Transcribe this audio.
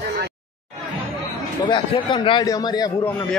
તો હવે આ સેકન્ડ રાઈડ અમારી, આ ભૂરો અમને બે.